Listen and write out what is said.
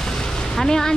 还没有按。